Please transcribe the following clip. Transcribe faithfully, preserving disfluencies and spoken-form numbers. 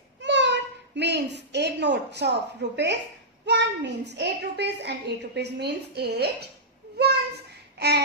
more, means eight notes of rupees one means eight rupees and eight rupees means eight ones. And